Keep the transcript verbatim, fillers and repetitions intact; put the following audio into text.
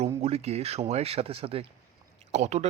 ক্রমগুলিকে সময়ের সাথে সাথে কতটা।